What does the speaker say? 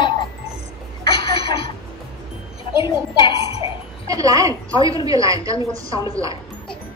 In the best way. A lion. How are you going to be a lion? Tell me, what's the sound of a lion?